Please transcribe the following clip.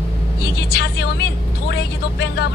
이기 자세오민 도래기도 뺑가.